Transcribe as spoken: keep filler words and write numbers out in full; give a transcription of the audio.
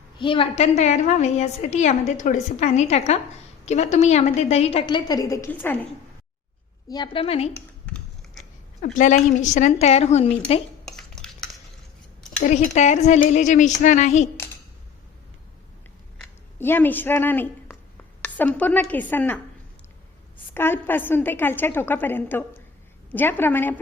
हे वाटण तयार व्हावे यासाठी यामध्ये थोडेसे पाणी टाका किंवा तुम्ही यामध्ये दही टाकले तरी देखील चालेल. याप्रमाणे आपल्याला हे मिश्रण तयार होऊन मिळते. तर हे तयार झालेले जे मिश्रण आहे, या मिश्रणाने संपूर्ण केसांना स्काल्पपासून ते खालच्या टोकापर्यंत ज्याप्रमाणे आपण.